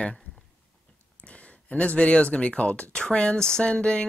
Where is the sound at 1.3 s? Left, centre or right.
Left.